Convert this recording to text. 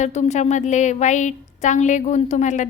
तुमच्यामधले वाईट चांगले गुण तुम्हाला.